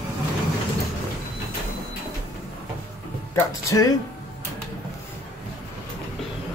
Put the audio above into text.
Got to two.